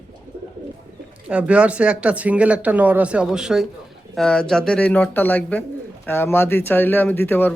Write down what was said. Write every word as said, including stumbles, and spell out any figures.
Viewers, একটা single একটা নর আছে, অবশ্যই যাদের এই নরটা লাগবে, মাদি চাইলে আমি দিতে পারবো।